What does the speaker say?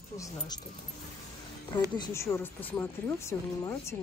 Не знаю, что это. Пройдусь еще раз, посмотрю все внимательно.